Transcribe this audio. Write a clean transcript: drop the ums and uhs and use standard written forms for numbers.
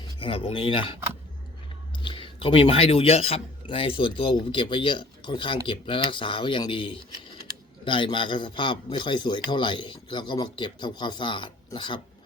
สำหรับองค์นี้นะ ก็มีมาให้ดูเยอะครับ ในส่วนตัวผมเก็บไว้เยอะค่อนข้างเก็บและรักษาไว้อย่างดี ได้มาก็สภาพไม่ค่อยสวยเท่าไหร่เราก็มาเก็บทำความสะอาดนะครับ